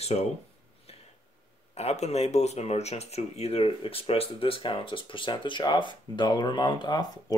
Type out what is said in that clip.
So, app enables the merchants to either express the discounts as percentage off, dollar amount off, or